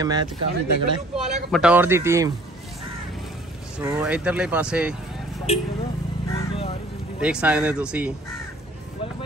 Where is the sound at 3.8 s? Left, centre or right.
Centre.